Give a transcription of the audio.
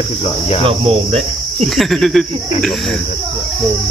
Lọ mồm đấy. Lọ mồm thật. Lọ mồm.